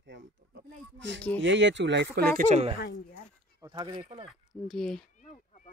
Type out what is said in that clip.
ये चूल्हा, इसको लेके चलना है। उठा के देखो ना। ये।